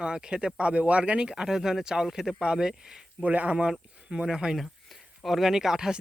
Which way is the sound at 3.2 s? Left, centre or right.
Right.